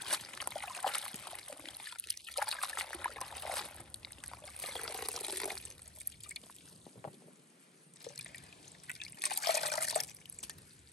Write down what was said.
(no speech)